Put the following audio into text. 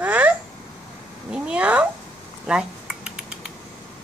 啊，喵喵，来。